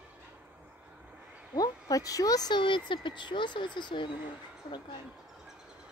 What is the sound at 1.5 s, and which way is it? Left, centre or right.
Speech, left.